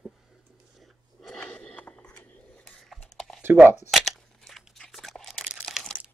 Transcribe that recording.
Two boxes.